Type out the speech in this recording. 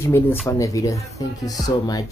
If you made this fun video, thank you so much.